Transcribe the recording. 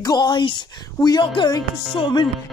Guys, we are going to summon.